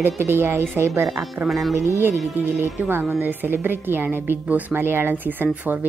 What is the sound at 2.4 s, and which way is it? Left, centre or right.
Speech, right.